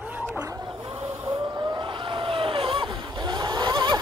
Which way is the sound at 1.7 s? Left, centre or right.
Right.